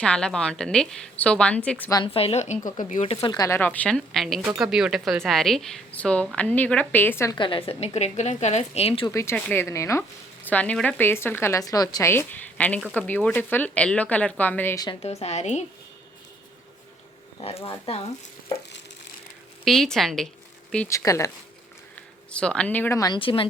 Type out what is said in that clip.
చాలా బాగుంటుంది. సో 1615లో ఇంకొక beautiful colour option and ఇంకొక బ్యూటిఫుల్ శారీ. సో అన్నీ కూడా పేస్టల్ కలర్స్, మీకు రెగ్యులర్ కలర్స్ ఏం చూపించట్లేదు నేను. సో అన్నీ కూడా పేస్టల్ కలర్స్లో వచ్చాయి. అండ్ ఇంకొక beautiful yellow colour కాంబినేషన్తో శారీ. తర్వాత పీచ్ అండి, peach colour. So అన్నీ కూడా మంచి మంచి.